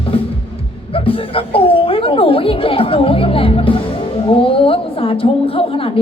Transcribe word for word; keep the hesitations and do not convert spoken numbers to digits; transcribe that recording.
ก็ปูให้ผม ก็หนูอีกแหละ หนูอีกแหละ โอ้โหอุตส่าห์ชงเข้าขนาดนี้